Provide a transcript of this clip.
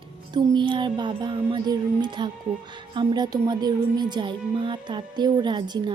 তুমি আর বাবা আমাদের রুমে থাকো, আমরা তোমাদের রুমে যাই। মা তাতেও রাজি না।